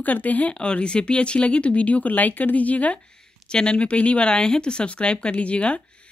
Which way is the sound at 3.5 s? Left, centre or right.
Left.